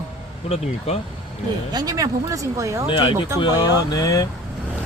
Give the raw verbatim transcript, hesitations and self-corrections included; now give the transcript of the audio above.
뿌려드립니까? 네, 양념이랑 버무려진 거예요. 네, 저희 먹던 알겠고요. 거예요. 네.